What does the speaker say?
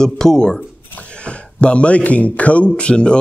the poor by making coats and